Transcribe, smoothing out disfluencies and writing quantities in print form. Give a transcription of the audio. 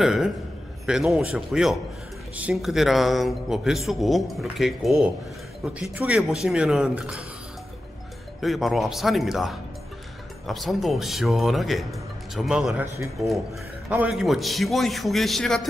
빼놓으셨고요. 싱크대랑 뭐 배수구 이렇게 있고, 요 뒤쪽에 보시면은 여기 바로 앞산입니다. 앞산도 시원하게 전망을 할 수 있고, 아마 여기 뭐 직원 휴게실 같은